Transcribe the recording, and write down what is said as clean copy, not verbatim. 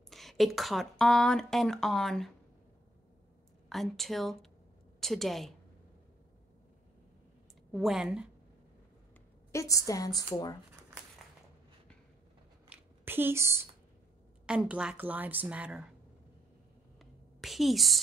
It caught on and on until today, when it stands for Peace and Black Lives Matter. Peace.